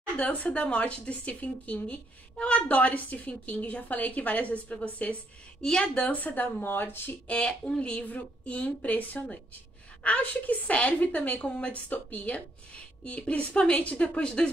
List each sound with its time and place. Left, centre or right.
0.2 s speech: left
5.6 s speech: centre
6.2 s speech: left
7.2 s speech: centre